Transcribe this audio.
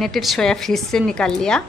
सोया fridge से निकाल लिया।